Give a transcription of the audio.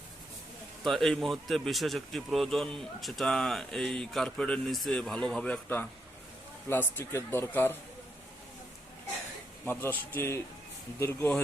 তা এই মুহূর্তে বিশেষ একটি প্রয়োজন, সেটা এই কার্পেটের নিচে ভালোভাবে একটা প্লাস্টিকের দরকার। মাদ্রাসাটি দীর্ঘ।